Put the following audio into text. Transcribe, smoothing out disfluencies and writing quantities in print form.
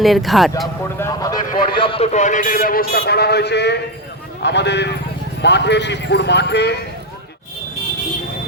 ঘাট। আমাদের পর্যাপ্ত টয়লেটের ব্যবস্থা করা হয়েছে আমাদের মাঠে, শিবপুর মাঠে।